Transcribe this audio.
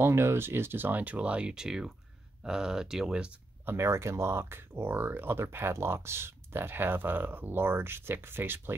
Longnose is designed to allow you to deal with American lock or other padlocks that have a large, thick faceplate.